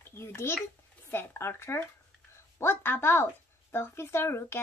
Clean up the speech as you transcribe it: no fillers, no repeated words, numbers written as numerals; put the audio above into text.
You did, said Arthur. What about? The officer looked.